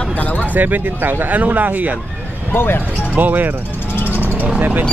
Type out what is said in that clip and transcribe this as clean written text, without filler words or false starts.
Dalawa. 17,000. Anong lahi yan? Bower. Boer. Oh,